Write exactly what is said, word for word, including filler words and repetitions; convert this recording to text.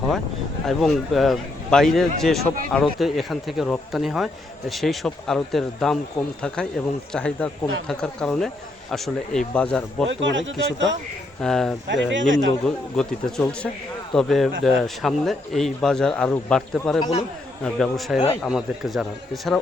হয় এবং আহ, বাইরে যেসব আড়তে এখান থেকে রপ্তানি হয় সেই সব আড়তের দাম কম থাকায় এবং চাহিদা কম থাকার কারণে আসলে এই বাজার বর্তমানে কিছুটা আহ, নিম্ন গ- গতিতে চলছে। তবে আহ, সামনে এই বাজার আরও বাড়তে পারে বলে আহ, ব্যবসায়ীরা আমাদেরকে জানান। এছাড়াও।